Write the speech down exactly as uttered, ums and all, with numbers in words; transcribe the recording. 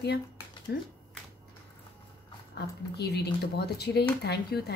दिया। आपकी रीडिंग तो बहुत अच्छी रही, thank you.